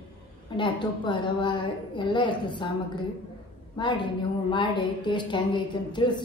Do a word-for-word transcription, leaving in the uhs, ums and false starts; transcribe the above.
ಮನ್ಯಾಗ ತುಪ್ಪ, ರವೆ ಎಲ್ಲ ಇರ್ತದೆ ಸಾಮಗ್ರಿ. ಮಾಡಿರಿ ನೀವು, ಮಾಡಿ ಟೇಸ್ಟ್ ಹೆಂಗೈತೆ ಅಂತ ತಿಳಿಸಿ.